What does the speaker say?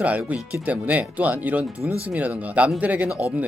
알고 있기 때문에 또한 이런 눈웃음이라던가 남들에게는 없는